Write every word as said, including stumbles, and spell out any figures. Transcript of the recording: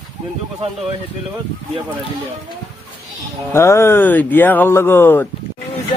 যোনটো পচন্দ হয় সেইটোৰ লগত বিয়া পতাই দিলে হ'ল। ঐ, বিয়া কাৰ লগত?